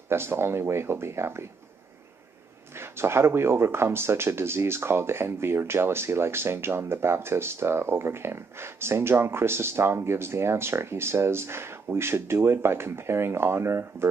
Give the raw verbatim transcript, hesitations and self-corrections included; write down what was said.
That's the only way he'll be happy. So how do we overcome such a disease called envy or jealousy like Saint John the Baptist uh, overcame? Saint John Chrysostom gives the answer. He says we should do it by comparing honor versus